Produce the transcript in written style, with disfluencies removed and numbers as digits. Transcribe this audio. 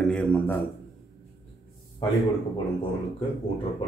நீர்மம் தான் அது. பலி கொடுக்கப்படும் பொருளுக்கு ஊற்றப்படும்.